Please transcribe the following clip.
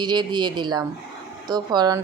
জিরে দিয়ে দিলাম। তো ফোড়ন।